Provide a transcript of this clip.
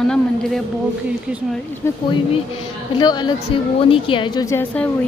मंदिर है बहुत कृष्ण, इसमें कोई भी मतलब अलग से वो नहीं किया है, जो जैसा है वही।